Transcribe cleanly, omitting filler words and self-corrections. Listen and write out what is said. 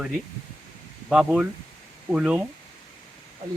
তৈরি বাবুল উলুম।